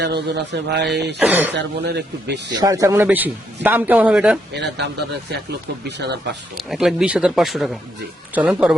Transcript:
এটার ওজন আছে ভাই 4.5 মনের একটু বেশি। 4.5 মনের বেশি। দাম কেমন হবে এটা? এটার দাম দর আছে 1,20,500। 1,20,500 টাকা। জি। চলেন।